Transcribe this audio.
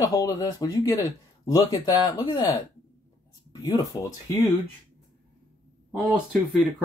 A hold of this. Would you get a look at that? Look at that. It's beautiful. It's huge. Almost 2 feet across.